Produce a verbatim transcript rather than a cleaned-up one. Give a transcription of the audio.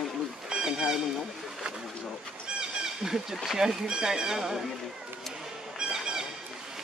កង្ហាយមកខ្ញុំ ចិត្តឆ្ងាយឆ្ងាយអើ។